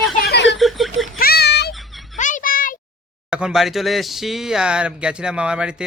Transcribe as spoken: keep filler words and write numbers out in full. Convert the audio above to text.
Bye bye. এখন বাড়ি চলে এসেছি, আর গেছিলাম মামার বাড়িতে।